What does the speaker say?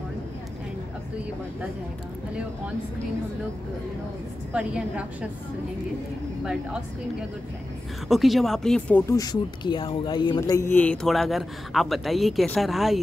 And अब तो ये बढ़ता जाएगा। भले ऑन स्क्रीन हम लोग परी एंड राक्षस रहेंगे, but off screen we are good friends. Okay, जब आपने ये फ़ोटो शूट किया होगा, ये मतलब ये थोड़ा अगर आप बताइए कैसा रहा ये?